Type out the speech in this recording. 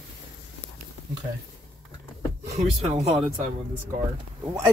Okay. We spent a lot of time on this car.